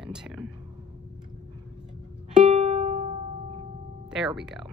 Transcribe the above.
In tune. There we go.